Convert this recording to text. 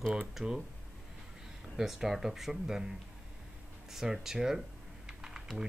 Go to the start option, then search here.